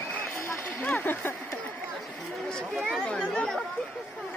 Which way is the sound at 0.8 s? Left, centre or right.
Left.